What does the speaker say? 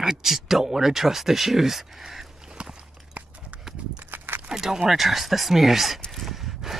I just don't want to trust the shoes. I don't want to trust the smears.